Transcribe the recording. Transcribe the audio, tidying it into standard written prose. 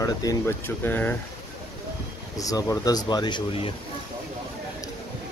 3:30 बज चुके हैं, ज़बरदस्त बारिश हो रही है।